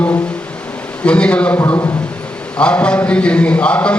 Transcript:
ఎన్నికలప్పుడు ఆ పార్టీకి ఎన్ని, ఆ.